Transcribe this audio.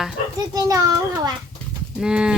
ตึกในน้องค่ะวะ น่า